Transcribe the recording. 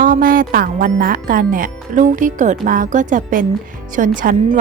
พ่อแม่ต่างวรรณะกันเนี่ยลูกที่เกิดมาก็จะเป็นชนชั้น